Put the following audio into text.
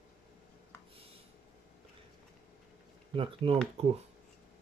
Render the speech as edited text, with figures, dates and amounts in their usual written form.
На кнопку.